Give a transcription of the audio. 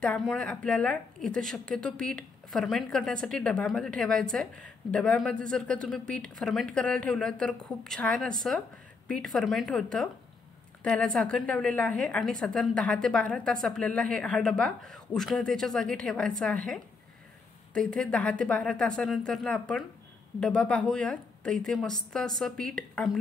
त्यामुळे आपल्याला इथे शक्यतो पीठ फर्मेंट करण्यासाठी डब्यामध्ये ठेवायचं आहे. डब्यामध्ये जर का तुम्ही पीठ फर्मेंट करायला ठेवलं तर खूप छान असं पीठ फर्मेंट होतं. त्याला झाकण लावलेलं आहे आणि साधारण 10 ते 12 तास आपल्याला हा डबा उष्णतेच्या जागी ठेवायचा आहे. तर इथे 10 ते 12 तासानंतर ना आपण डबा पाहूया. तर इथे मस्त असं पीठ आंबलं.